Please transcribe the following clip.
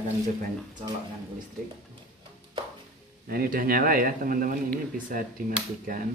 Akan coba colokkan ke listrik. Nah, ini udah nyala ya teman-teman, ini bisa dimatikan.